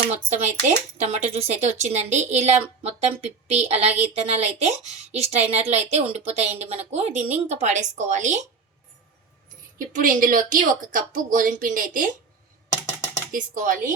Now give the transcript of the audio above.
మొత్తం అయితే tomato juice అయితే వచ్చిందండి. ఇలా మొత్తం పిప్పి అలాగే విత్తనాలు అయితే ఈ స్ట్రైనర్లో అయితే ఉండిపోతాయండి మనకు. దీన్ని ఇంకా పాడేసుకోవాలి. ఇప్పుడు ఇందులోకి ఒక కప్పు గోధుమ పిండి అయితే తీసుకోవాలి.